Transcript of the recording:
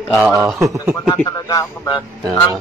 Oo. Wala talaga ako, man.